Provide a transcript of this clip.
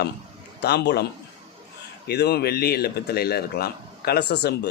தாம்பூலம், இதுவும் வெள்ளி இல்லை பித்தளையில் இருக்கலாம். கலச செம்பு.